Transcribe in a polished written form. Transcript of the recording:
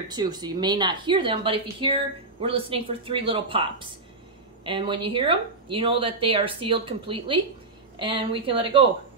Too, so you may not hear them, but if you hear, we're listening for three little pops. And when you hear them, you know that they are sealed completely and we can let it go.